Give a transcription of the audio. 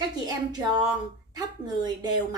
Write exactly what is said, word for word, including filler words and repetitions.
Các chị em tròn, thấp người đều.